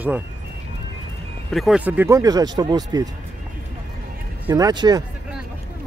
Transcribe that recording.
Приходится бегом бежать, чтобы успеть. Иначе.